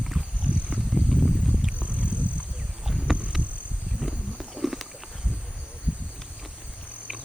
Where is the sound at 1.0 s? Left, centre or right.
Centre.